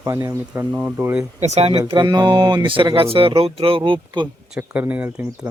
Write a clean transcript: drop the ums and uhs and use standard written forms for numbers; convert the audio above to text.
पाणी आहे मित्रांनो, डोळे कसं आहे मित्रांनो, निसर्गाचं रौद्र रूप. चक्कर निघालते मित्रांनो.